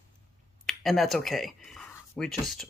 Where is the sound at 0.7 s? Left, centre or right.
Centre.